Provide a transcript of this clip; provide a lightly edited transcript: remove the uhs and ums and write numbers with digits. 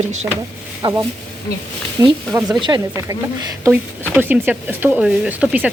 Добріше, да? А вам? Ні. Ні? Вам звичайний цехак, да? Той 170, 100, 150.